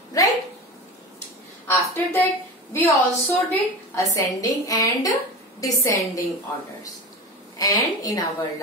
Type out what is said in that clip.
Right? After that, we also did ascending and descending orders. And in our